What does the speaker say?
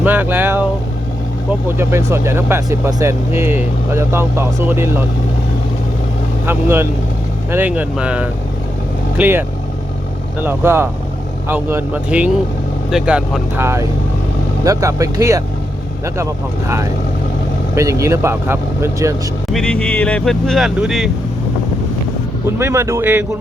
มากแล้ว ก็คงจะเป็นส่วนใหญ่ทั้ง 80%ที่เราจะต้องต่อสู้ดิ้นรน ทำเงินให้ได้เงินมา เครียด แล้วเราก็เอาเงินมาทิ้งด้วยการผ่อนถ่าย แล้วกลับไปเครียด แล้วกลับมาผ่องถ่าย เป็นอย่างนี้หรือเปล่าครับเพื่อนๆมีดีฮีเลยเพื่อนๆดูดิ คุณไม่มาดูเองคุณ